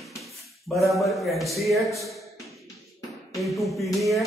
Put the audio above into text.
બરાબર NCX into પીની.